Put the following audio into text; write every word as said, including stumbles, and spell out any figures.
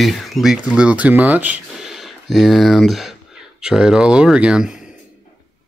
Leaked a little too much, and try it all over again.